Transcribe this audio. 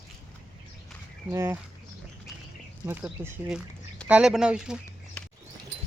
ને નકર પછી કાલે બનાવીશું.